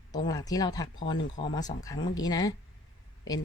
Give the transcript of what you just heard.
ตรงหลักที่เราถักพอ1คอมา2ครั้งเมื่อกี้นะ เป็น